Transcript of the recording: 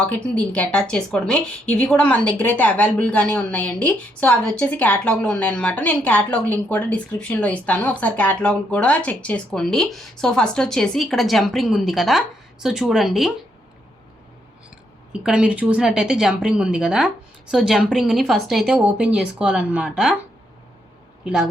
లాకెట్ని దీనికి అటాచ్ చేసుకోవడమే. ఇవి కూడా మన దగ్గర అయితే అవైలబుల్గానే ఉన్నాయండి. సో అవి వచ్చేసి క్యాటలాగ్లో ఉన్నాయన్నమాట. నేను క్యాటలాగ్ లింక్ కూడా డిస్క్రిప్షన్లో ఇస్తాను, ఒకసారి క్యాటలాగ్ కూడా చెక్ చేసుకోండి. సో ఫస్ట్ వచ్చేసి ఇక్కడ జంప్ రింగ్ ఉంది కదా, సో చూడండి ఇక్కడ మీరు చూసినట్టయితే జంప్ రింగ్ ఉంది కదా. సో జంప్ రింగ్ని ఫస్ట్ అయితే ఓపెన్ చేసుకోవాలన్నమాట ఇలాగా.